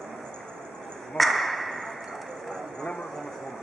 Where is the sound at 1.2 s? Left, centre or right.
Centre.